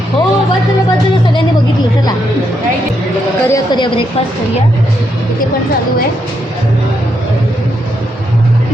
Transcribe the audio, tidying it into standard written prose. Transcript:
हो, बस झालं, बस झालं, सगळ्यांनी बघितलं. चला, करूया करूया, ब्रेकफास्ट करूया. इथे पण चालू आहे.